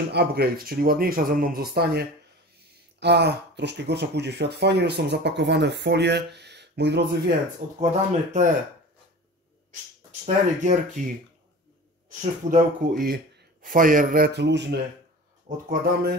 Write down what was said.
Upgrade, czyli ładniejsza ze mną zostanie, a troszkę gorsza pójdzie w świat. Fajnie, że są zapakowane w folię, moi drodzy, więc odkładamy te cztery gierki, trzy w pudełku i Fire Red luźny odkładamy.